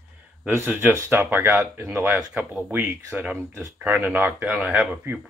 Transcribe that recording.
This is just stuff I got in the last couple of weeks that I'm just trying to knock down. I have a few